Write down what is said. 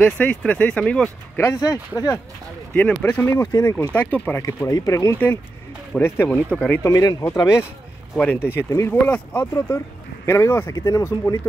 3636, amigos. Gracias, gracias. Tienen precio, amigos, tienen contacto para que por ahí pregunten por este bonito carrito. Miren, otra vez, 47,000 bolas. Otro tour. Miren, amigos, aquí tenemos un bonito